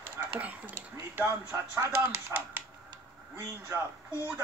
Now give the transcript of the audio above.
Okay. Midamsa chadamsa. Winja.